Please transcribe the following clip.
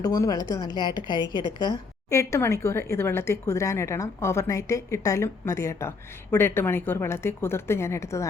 2-3 വെള്ളത്തിൽ നല്ലതായിട്ട് കഴുകിയെടുക്കുക. 8 മണിക്കൂർ ഇത് വെള്ളത്തിൽ കുതിരാനിടണം. ഓവർനൈറ്റ് ഇട്ടാലും മതി കേട്ടോ. ഇവിടെ 8 മണിക്കൂർ വെള്ളത്തിൽ കുതിർത്ത് ഞാൻ എടുത്തതാണ്.